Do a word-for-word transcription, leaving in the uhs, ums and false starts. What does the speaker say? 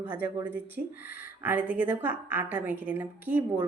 ভাজা করে দিচ্ছি। আর এদিকে দেখো আটা মেখে নিলাম, কী বলবো।